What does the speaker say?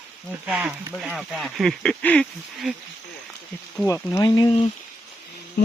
นี่ค่ะ เบิ่งเอาค่ะ เห็ดปวกน้อยหนึ่ง